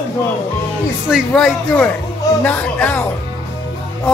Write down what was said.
You sleep right through it. Knocked out.